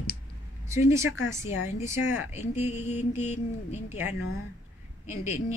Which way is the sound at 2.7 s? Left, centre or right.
Left.